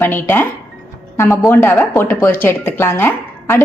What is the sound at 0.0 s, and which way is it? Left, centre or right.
A woman's voice, left.